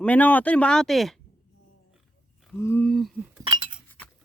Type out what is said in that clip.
แม่นอตัวนี้บ่เอาติ